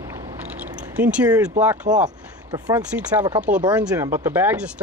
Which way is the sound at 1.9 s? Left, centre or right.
Centre.